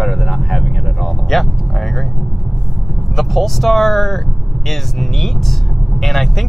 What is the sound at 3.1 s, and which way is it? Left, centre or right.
Speech, centre.